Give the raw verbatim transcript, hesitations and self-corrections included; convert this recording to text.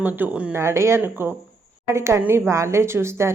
ముద్దు ఉన్నాడే అనుకో, వాడికి అన్నీ వాళ్ళే చూస్తారు.